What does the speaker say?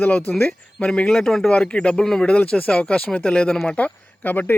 అవుతుంది. మరి మిగిలినటువంటి వారికి డబ్బులను విడుదల చేసే అవకాశం అయితే లేదనమాట. కాబట్టి.